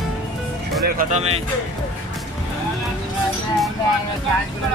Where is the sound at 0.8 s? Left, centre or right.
Right.